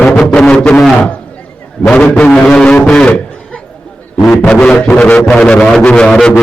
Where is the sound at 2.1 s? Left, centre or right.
Left.